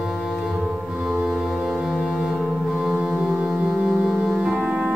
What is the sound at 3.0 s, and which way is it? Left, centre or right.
Music, centre.